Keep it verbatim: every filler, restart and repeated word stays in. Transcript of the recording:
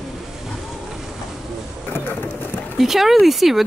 You can't really see, but